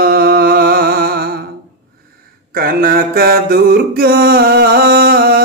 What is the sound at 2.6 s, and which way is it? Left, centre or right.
Mantra, right.